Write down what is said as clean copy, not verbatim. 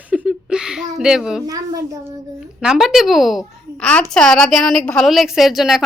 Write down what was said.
দেবো। নাম্বার দাও আমাকে। নাম্বার দেবো। আচ্ছা, রাদিয়ান অনেক ভালো লেগছে, এর জন্য এখন।